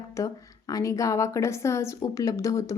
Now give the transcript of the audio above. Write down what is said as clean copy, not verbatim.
लागतं आणि गावाकडं सहज उपलब्ध होतं.